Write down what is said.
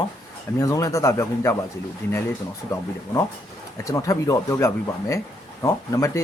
အမြန်ဆုံးလည်းသက်သာပျောက်ကင်းကြပါစေလို့ဒီနေ့လေးကျွန်တော်ဆုတောင်းပေးတယ်ပေါ့နော်။ကျွန်တော်ထပ်ပြီးတော့ပြောပြပေးပါမယ်နော်။နံပါတ်1။